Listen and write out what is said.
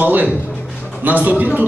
Наступил.